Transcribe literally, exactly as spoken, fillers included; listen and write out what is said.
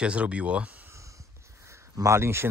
Się zrobiło. Malin się.